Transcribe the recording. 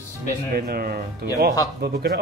Banner. Banner tu. Yang oh, Hulk. Bergerak.